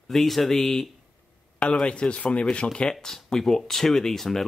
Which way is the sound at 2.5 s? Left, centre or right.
Left.